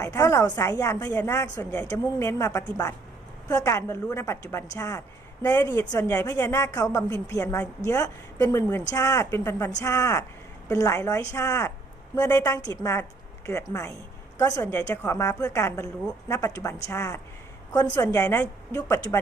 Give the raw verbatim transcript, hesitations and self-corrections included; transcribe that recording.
เพราะเหล่าสายยานพญานาคส่วนใหญ่จะมุ่งเน้นมาปฏิบัติ เพื่อการบรรลุในปัจจุบันชาติ ในอดีตส่วนใหญ่พญานาคเขาบำเพ็ญเพียรมาเยอะเป็นหมื่นๆชาติ เป็นพันๆชาติ เป็นหลายร้อยชาติ เมื่อได้ตั้งจิตมาเกิดใหม่ ก็ส่วนใหญ่จะขอมาเพื่อการบรรลุณปัจจุบันชาติ คนส่วนใหญ่ในยุคปัจจุบัน